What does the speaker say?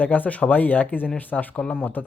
দেখা যাচ্ছে সবাই একই জিনিস চাষ করলাম, অর্থাৎ।